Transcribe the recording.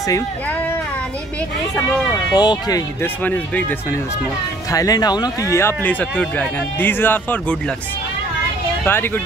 Same? Yeah, นี่ big นี่ small. Okay, this one is big, this one is small. Thailand आओ ना तो ये आप ले सकते हो dragon. These are for good lucks. Very good.